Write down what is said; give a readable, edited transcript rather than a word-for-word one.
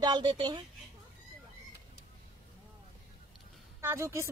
डाल देते हैं। काजू किशमिश।